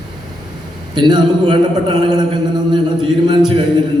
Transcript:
പിന്നെ നമുക്ക് വേണ്ടപ്പെട്ട ആളുകളൊക്കെ ഇങ്ങനെ ഒന്ന് ഞങ്ങൾ തീരുമാനിച്ചു കഴിഞ്ഞിട്ടുണ്ട്.